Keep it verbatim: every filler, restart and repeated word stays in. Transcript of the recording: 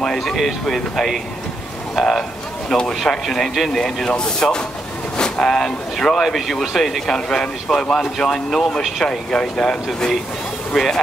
Way as it is with a uh, normal traction engine, the engine on the top, and the drive, as you will see as it comes round, is by one ginormous chain going down to the rear.